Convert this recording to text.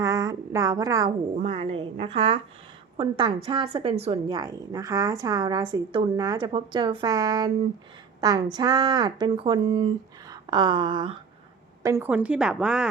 ดาวพระราหูมาเลยนะคะ คนต่างชาติจะเป็นส่วนใหญ่นะคะ ชาวราศีตุลนะจะพบเจอแฟนต่างชาติเป็นคนที่แบบว่า